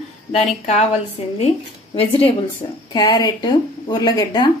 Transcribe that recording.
దానికి కావాల్సింది vegetables, carrot, ఉర్లగడ్డ.